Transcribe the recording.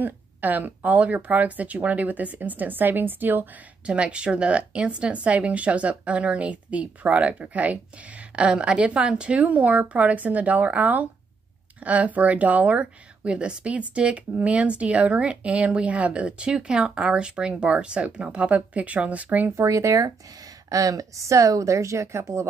All of your products that you want to do with this instant savings deal to make sure that instant savings shows up underneath the product, okay? I did find two more products in the dollar aisle for $1. We have the Speed Stick Men's Deodorant, and we have the 2-count Irish Spring Bar Soap. And I'll pop up a picture on the screen for you there. So there's you a couple of